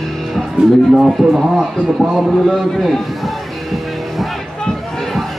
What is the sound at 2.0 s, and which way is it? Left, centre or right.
Speech, centre.